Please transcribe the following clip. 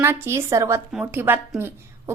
कोरोनाची सर्वात मोठी बातमी.